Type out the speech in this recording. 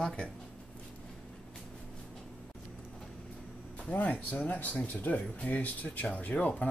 Packet. Right, so the next thing to do is to charge it up, and